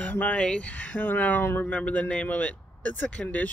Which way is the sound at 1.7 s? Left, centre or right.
Centre.